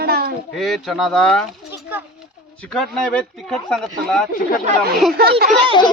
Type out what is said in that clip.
हे चना डाळ. चिकट नाही बे, तिखट सांगत चला, चिकट नका म्हणू.